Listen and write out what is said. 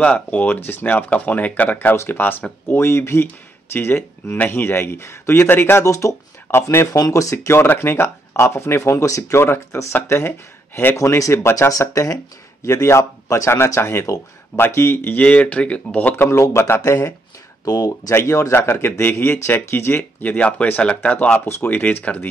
और जिसने आपका फ़ोन हैक कर रखा है उसके पास में कोई भी चीज़ें नहीं जाएगी। तो ये तरीका है दोस्तों अपने फ़ोन को सिक्योर रखने का। आप अपने फ़ोन को सिक्योर रख सकते हैं, हैक होने से बचा सकते हैं यदि आप बचाना चाहें तो। बाकी ये ट्रिक बहुत कम लोग बताते हैं, तो जाइए और जा कर के देखिए, चेक कीजिए। यदि आपको ऐसा लगता है तो आप उसको इरेज कर दीजिए।